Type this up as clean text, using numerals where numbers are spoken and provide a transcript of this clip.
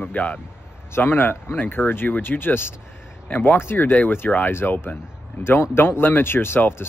Of God. So I'm gonna encourage you, would you just walk through your day with your eyes open, and don't limit yourself to